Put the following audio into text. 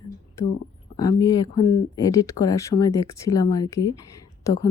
তো আমি এখন এডিট করার সময় দেখছিলাম আর কি, তখন।